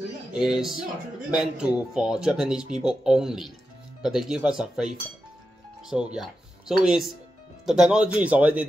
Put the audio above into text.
Is meant to for Japanese people only, but they give us a favor. So yeah, so it's the technology is already.